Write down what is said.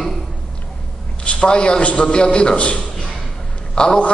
Σπάει η αλυσιδωτή αντίδραση. Αν ο